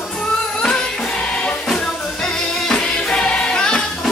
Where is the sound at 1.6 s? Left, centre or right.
Centre.